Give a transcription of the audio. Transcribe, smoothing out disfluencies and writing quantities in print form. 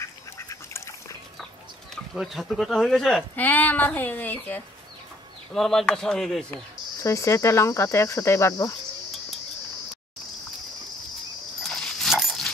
ওই ছাতু কাটা হয়ে গেছে? হ্যাঁ, আমার হয়ে গেছে। তোমার মাছ বাছা হয়ে গেছে। সরষেতে লঙ্কাতে একসাথে বাটবো।